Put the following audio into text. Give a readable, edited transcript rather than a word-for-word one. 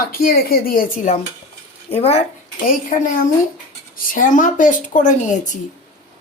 মাখিয়ে রেখে দিয়েছিলাম। এবার এইখানে আমি শ্যামা পেস্ট করে নিয়েছি।